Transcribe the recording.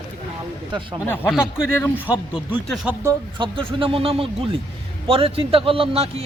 মানে হঠাৎ করে এরকম শব্দ, দুইটা শব্দ শুনে মনে আমার গুলি। পরে চিন্তা করলাম নাকি।